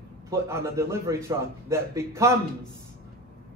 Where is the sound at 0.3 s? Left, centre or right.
Centre.